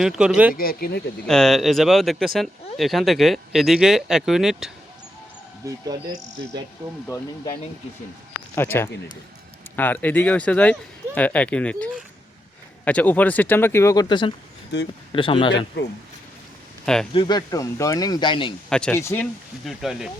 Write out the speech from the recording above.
Unit করবে। এদিকে এক ইউনিট, এদিকে। এ যেভাবে দেখতেছেন, এখান থেকে এদিকে এক ইউনিট, দুই টয়লেট, দুই bedroom, dining, kitchen. আচ্ছা। এক ইউনিটে। আর এদিকে হচ্ছে যায় এক ইউনিট। আচ্ছা, উপরের সিস্টেমটা কীভাবে করতেছেন? দুই একটু সামনে আসেন। বেডরুম। হ্যাঁ। দুই bedroom, dining, kitchen, দুই টয়লেট।